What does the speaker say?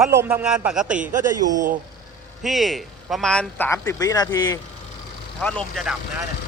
พัดลมทำงานปกติก็จะอยู่ ที่ประมาณ 30 วินาที พัดลมจะดับนะเนี่ย